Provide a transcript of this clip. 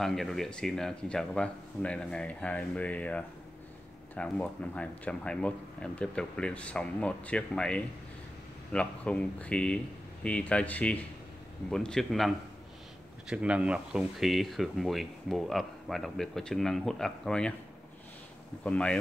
Nhà đồ điện xin kính chào các bác. Hôm nay là ngày 20 tháng 1 năm 2021. Em tiếp tục lên sóng một chiếc máy lọc không khí Hitachi 4 chức năng. Chức năng lọc không khí, khử mùi, bù ẩm và đặc biệt có chức năng hút ẩm các bác nhé. Con máy.